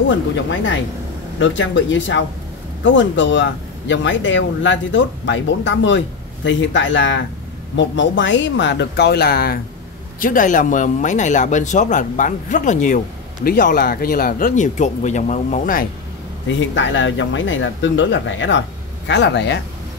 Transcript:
Cấu hình của dòng máy này được trang bị như sau. Cấu hình của dòng máy Dell Latitude 7480 thì hiện tại là một mẫu máy mà được coi là trước đây là máy này là bên shop là bán rất là nhiều, lý do là coi như là rất nhiều chuộng về dòng mẫu này. Thì hiện tại là dòng máy này là tương đối là rẻ rồi, khá là rẻ.